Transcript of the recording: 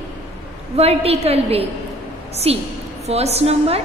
vertical way. See, first number.